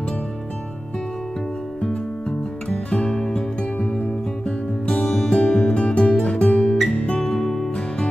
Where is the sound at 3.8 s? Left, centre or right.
Left.